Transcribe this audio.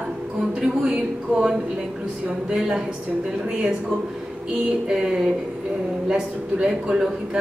Contribuir con la inclusión de la gestión del riesgo y la estructura ecológica.